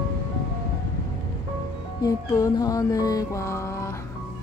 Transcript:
예쁜 하늘과.